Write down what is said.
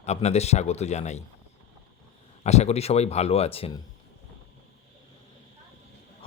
আপনাদের স্বাগত জানাই। আশা করি সবাই ভালো আছেন।